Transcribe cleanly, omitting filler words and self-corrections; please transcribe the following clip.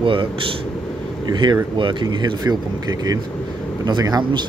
Works. You hear it working, you hear the fuel pump kick in, but nothing happens.